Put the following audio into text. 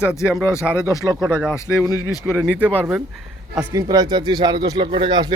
চাচ্ছি আমরা 10.5 লক্ষ টাকা, আসলে 19-20 করে নিতে পারবেন। আস্কিং প্রাইস চাচ্ছি 10.5 লক্ষ টাকা, আসলে।